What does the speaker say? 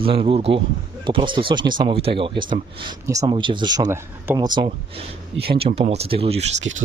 Lüneburgu. Po prostu coś niesamowitego. Jestem niesamowicie wzruszony pomocą i chęcią pomocy tych ludzi wszystkich tutaj.